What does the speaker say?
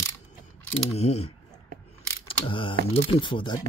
I'm looking for that.